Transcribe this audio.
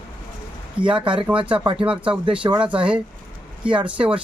की या कार्यक्रमाच्या पाठीमागचा उद्देश एवढाच आहे की 800 वर्ष.